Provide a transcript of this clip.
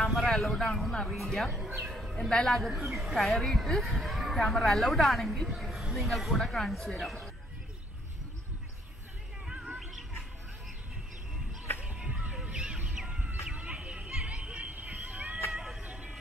Camera allowed ആണോന്ന് അറിയില്ല. എന്തായാലും അകത്ത് കയറിയിട്ട് ക്യാമറ അലൗഡ് ആണെങ്കിൽ നിങ്ങൾ കൂടെ കാണിച്ചു തരാം.